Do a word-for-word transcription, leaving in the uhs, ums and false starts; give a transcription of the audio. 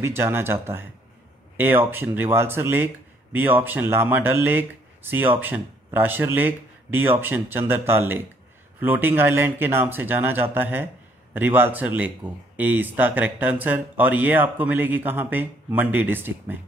भी जाना जाता है? A option Rewalsar lake, B option Lama Dal lake, C option Prashar lake, D option Chandratal lake. Floating island के नाम से जाना जाता है रिवालसर लेक को। A is the correct answer. और ये आपको मिलेगी कहाँ पे? मंडी डिस्ट्रिक्ट में।